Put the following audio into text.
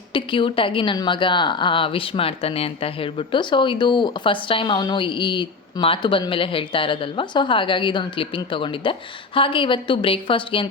ಎಷ್ಟು ಕ್ಯೂಟಾಗಿ ನನ್ನ ಮಗ ವಿಶ್ ಮಾಡ್ತಾನೆ ಅಂತ ಹೇಳ್ಬಿಟ್ಟು. ಸೊ ಇದು ಫಸ್ಟ್ ಟೈಮ್ ಅವನು ಈ ಮಾತು ಬಂದಮೇಲೆ ಹೇಳ್ತಾ ಇರೋದಲ್ವ, ಸೊ ಹಾಗಾಗಿ ಇದೊಂದು ಕ್ಲಿಪ್ಪಿಂಗ್ ತೊಗೊಂಡಿದ್ದೆ. ಹಾಗೆ ಇವತ್ತು ಬ್ರೇಕ್ಫಾಸ್ಟ್ಗೆ.